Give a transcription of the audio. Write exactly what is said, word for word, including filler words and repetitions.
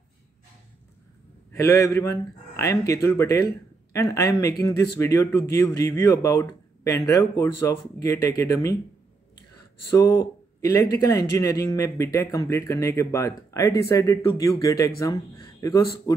Hello everyone, I am Ketul Patel and I am making this video to give review about pendrive course of GATE Academy. So electrical engineering में BTech complete करने के बाद I decided to give GATE exam because.